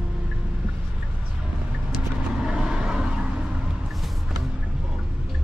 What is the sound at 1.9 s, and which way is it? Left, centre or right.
Vehicle, centre.